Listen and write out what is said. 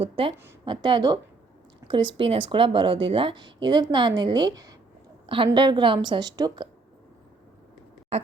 ಮತ್ತು ಅದು ಕ್ರಿಸ್ಪಿನೆಸ್ ಕೂಡ ಬರೋದಿಲ್ಲ. ಇದಕ್ಕೆ ನಾನಿಲ್ಲಿ 100 ಗ್ರಾಮ್ಸಷ್ಟು.